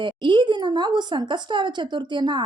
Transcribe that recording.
ಈ ದಿನ ನಾವು ಸಂಕಷ್ಟಹರ ಚತುರ್ಥಿಯನ್ನ.